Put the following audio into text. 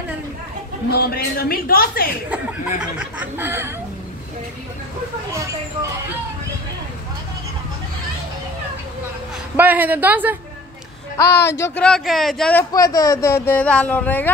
No, hombre, en el 2012. Vaya, gente, entonces, yo creo que ya después de dar los regalos.